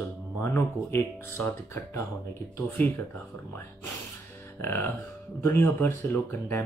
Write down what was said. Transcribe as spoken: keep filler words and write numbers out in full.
मुसलमानों को एक साथ इकट्ठा होने की तौफीक अता फरमाए। दुनिया भर से लोग कंडेम।